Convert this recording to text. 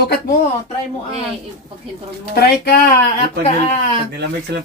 Sukat mo, try mo ah. Eh, pag sintron mo. Try ka, up ka ah. Pag nilamig sila.